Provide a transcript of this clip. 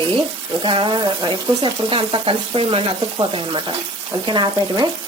ఇంకా ఎక్కువసేపు ఉంటే అంతా కలిసిపోయి మళ్ళీ అతుక్కుపోతాయి అనమాట. అందుకని ఆపేయటమే.